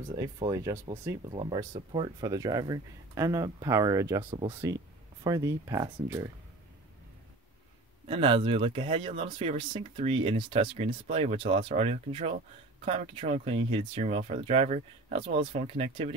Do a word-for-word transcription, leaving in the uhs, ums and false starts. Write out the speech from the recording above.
A fully adjustable seat with lumbar support for the driver and a power adjustable seat for the passenger. And as we look ahead, you'll notice we have our Sync three eight inch touchscreen display, which allows for audio control, climate control, including heated steering wheel for the driver, as well as phone connectivity.